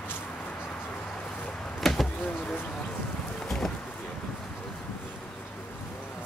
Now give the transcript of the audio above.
Decent series. Decent series as well. It could be ending towards the end of this year. Yeah.